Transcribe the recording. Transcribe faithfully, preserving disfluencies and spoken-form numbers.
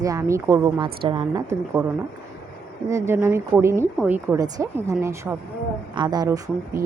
যে আমি করবো মাছটা রান্না, তুমি করো না। এর জন্য আমি করিনি, ওই করেছে। এখানে সব আদা রসুন।